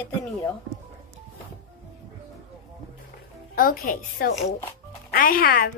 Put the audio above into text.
Get the needle. Okay, so I have